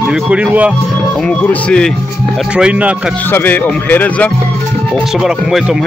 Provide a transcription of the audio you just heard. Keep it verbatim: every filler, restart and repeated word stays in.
Nibikulirwa omugurusi trainer Katusabe Omuhereza okusobola kumweta.